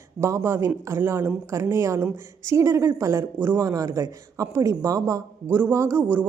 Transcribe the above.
பாபாவின் அருளாலும் கருணையாலும் சீடர்கள் பலர் உருவானார்கள். அப்படி பாபா குருவாக.